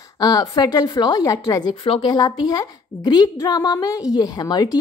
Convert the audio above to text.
फेटल flaw या tragic flaw कहलाती है। ग्रीक ड्रामा में ये हैमर्टिया।